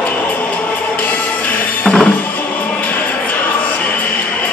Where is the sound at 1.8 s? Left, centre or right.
Centre.